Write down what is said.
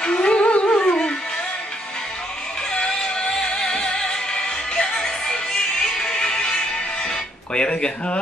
Choirnya gak?